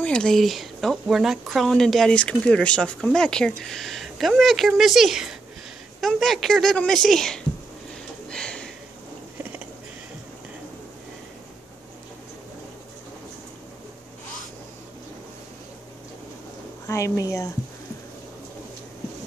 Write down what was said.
Come here, lady. Nope, we're not crawling in Daddy's computer stuff. Come back here. Come back here, Missy. Come back here, little Missy. Hi, Mia.